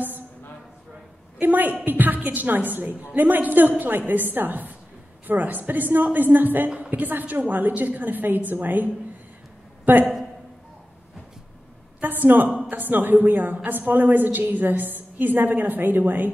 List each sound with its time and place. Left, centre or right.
1.4 s a woman's voice: right
12.0 s a sound: right
12.6 s a woman's voice: right